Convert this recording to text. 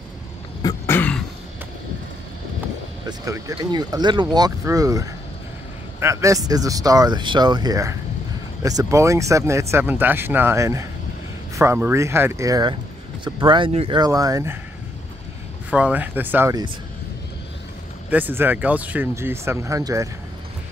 Basically giving you a little walkthrough. Now this is the star of the show here. It's a Boeing 787-9 from Riyadh Air. It's a brand new airline from the Saudis. This is a Gulfstream G700.